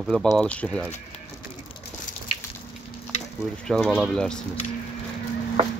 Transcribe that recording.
Belə balalı eşəklərdir. Buyurub gəlib ala bilərsiniz.